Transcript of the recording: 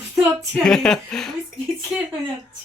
বুঝতে পারছি না, আমি স্পিচলেস হয়ে যাচ্ছি।